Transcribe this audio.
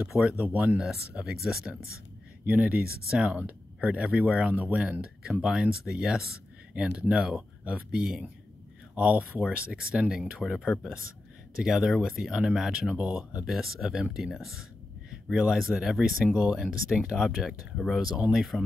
Support the oneness of existence. Unity's sound, heard everywhere on the wind, combines the yes and no of being, all force extending toward a purpose, together with the unimaginable abyss of emptiness. Realize that every single and distinct object arose only from